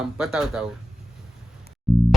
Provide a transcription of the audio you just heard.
પતાવતા આવું.